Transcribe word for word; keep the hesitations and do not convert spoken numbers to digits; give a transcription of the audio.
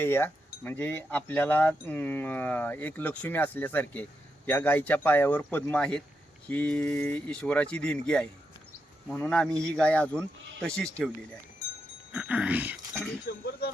या म्हणजे आपल्याला अं, एक लक्ष्मी असल्यासारखे या गायीच्या पायावर पद्म आहेत. ही ईश्वराची देणगी आहे, म्हणून आम्ही ही गाय अजून तशीच ठेवलेली आहे.